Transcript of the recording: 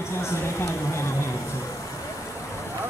So they kind of go hand in hand. So.